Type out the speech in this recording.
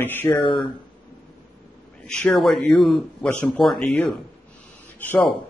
Share what's important to you. So,